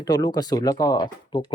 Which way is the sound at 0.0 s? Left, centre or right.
Centre.